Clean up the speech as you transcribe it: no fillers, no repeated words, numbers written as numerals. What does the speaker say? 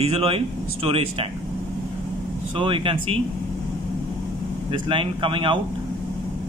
Diesel oil storage tank. So you can see this line coming out.